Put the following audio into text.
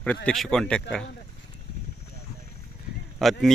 प्रत्यक्ष कॉन्टॅक्ट करा. अथणी.